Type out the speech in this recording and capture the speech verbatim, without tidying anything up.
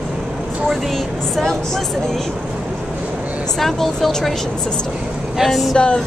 For the Samplicity sample filtration system. Yes. And uh,